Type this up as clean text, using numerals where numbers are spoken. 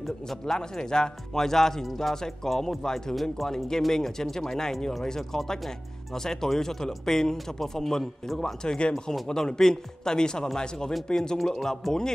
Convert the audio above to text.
Lượng giật lag nó sẽ xảy ra. Ngoài ra thì chúng ta sẽ có một vài thứ liên quan đến gaming ở trên chiếc máy này như là Razer Cortex này, nó sẽ tối ưu cho thời lượng pin, cho performance để giúp các bạn chơi game mà không cần quan tâm đến pin. Tại vì sản phẩm này sẽ có viên pin dung lượng là 4000.